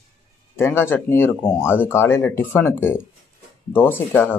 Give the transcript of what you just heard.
தேங்காய் சட்னியும் இருக்கும். அது காலையில் டிஃபனுக்கு, தோசைக்காக.